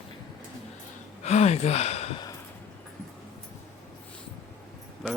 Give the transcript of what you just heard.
Oh my God.